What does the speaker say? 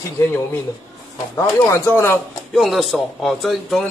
听天由命了。好，然后用完之后呢，用的手哦，这中间。